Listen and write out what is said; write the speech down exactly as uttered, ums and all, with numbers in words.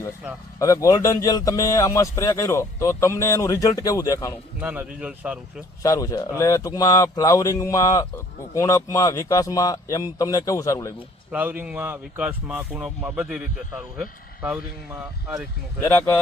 હા. હવે golden jail તમે આમાં સ્પ્રે કર્યો તો તમને એનું રિઝલ્ટ કેવું દેખાણું? ના ના, રિઝલ્ટ સારું છે. સારું છે. એટલે ટૂંકમાં ફ્લાવરિંગમાં, કુણપમાં, વિકાસમાં એમ તમને કેવું સારું લાગ્યું? ફ્લાવરિંગમાં, વિકાસમાં, કુણપમાં બધી રીતે સારું છે. ફ્લાવરિંગમાં આ રીતનું છે. જરાક.